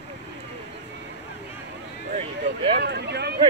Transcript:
There you go, Deb. There you go.